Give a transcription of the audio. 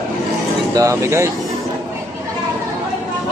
Ang dami guys.